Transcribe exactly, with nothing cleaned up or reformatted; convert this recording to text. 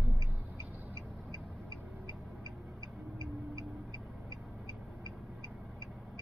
(no speech)